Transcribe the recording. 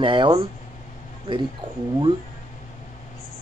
Neon, very cool.